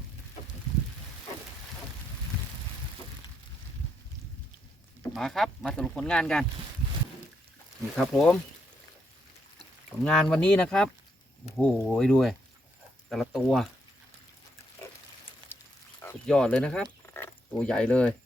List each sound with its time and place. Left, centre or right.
5.1 s speech: centre
7.9 s speech: centre
10.0 s speech: centre
15.4 s frog: centre
16.0 s speech: centre